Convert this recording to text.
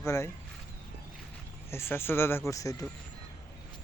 প্রায়। চাচু দাদা করছে একটু।